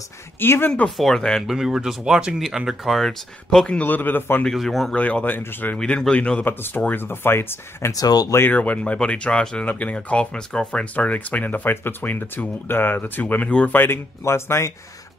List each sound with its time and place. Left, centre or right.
0.4 s speech: left
0.8 s speech: centre
1.5 s speech: centre
3.8 s speech: left
4.5 s speech: centre
4.9 s speech: left
5.8 s speech: centre
6.4 s speech: left
7.9 s speech: left
8.5 s speech: centre
13.7 s speech: left